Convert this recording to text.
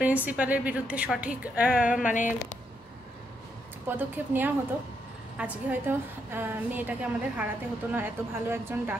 প্রিন্সিপালের বিরুদ্ধে সঠিক মানে পদক্ষেপ নেওয়া হতো, আজকে হয়তো মেয়েটাকে আমাদের হারাতে হতো না। এত ভালো একজন।